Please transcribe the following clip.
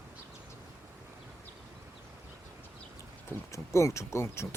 꽁충 꽁충 꽁충.